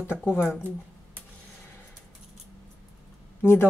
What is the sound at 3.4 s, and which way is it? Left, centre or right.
Speech, left.